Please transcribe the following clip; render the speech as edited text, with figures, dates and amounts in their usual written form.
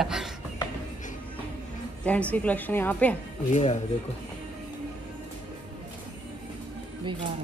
Gents की collection यहाँ पे है। ये है देखो। बेकार।